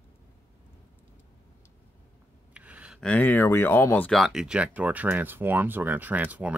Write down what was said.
And here we almost got Ejector transformed, so we're going to transform